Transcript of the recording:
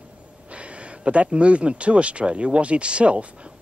But that movement to Australia was itself